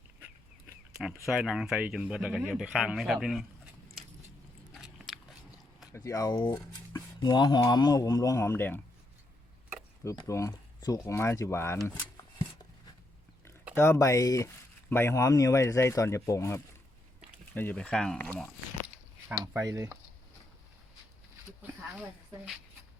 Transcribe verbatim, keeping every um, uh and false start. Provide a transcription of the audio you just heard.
อ่ะซอยหนังใส่จนเบิดแล้วก็เดี๋ยวไปข้างนะครับที่นี่ ก็จะเอา หัวหอมครับผมลงหอมแดง ปึ๊บลงสุกออกมาสิหวาน แต่ว่าใบ ใบหอมนี่ไว้ใส่ตอนจะปรุงครับ เราจะไปข้างหม้อ ข้างไฟเลย ค้างไว้ใส่